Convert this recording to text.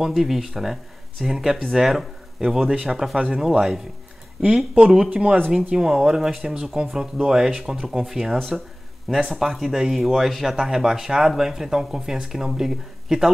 Ponto de vista, né? Esse handicap zero eu vou deixar para fazer no live. E por último, às 21 horas, nós temos o confronto do Oeste contra o Confiança. Nessa partida aí, o Oeste já está rebaixado, vai enfrentar um Confiança que não briga, que está